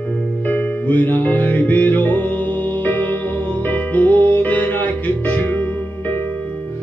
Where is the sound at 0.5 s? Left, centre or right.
Left.